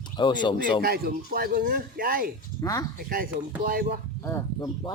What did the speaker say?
โอ้ สม สม ไข่สมปล่อยบ่เหรอยาย ฮะ ไข่สมปล่อยบ่ เออ สมปล่อย